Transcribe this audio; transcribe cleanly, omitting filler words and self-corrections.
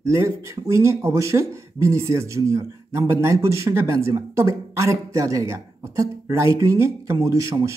Left উইংয়ে অবশ্যই Vinicius junior, number 9 পজিশনটা Benzema. তবে আরেকটা জায়গা অর্থাৎ রাইট উইংয়ে একটা মধুর সমস্যা।